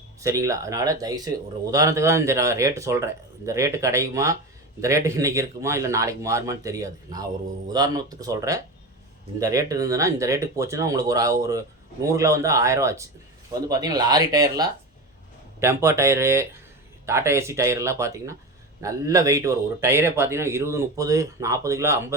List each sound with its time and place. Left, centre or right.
0.2 s a man's voice: centre